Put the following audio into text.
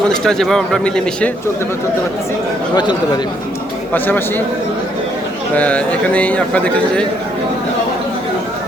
অনুষ্ঠান যেভাবে আমরা মিলেমিশে চলতে পারতেছি, আমরা চলতে পারি। পাশাপাশি এখানেই আপনারা দেখছেন যে।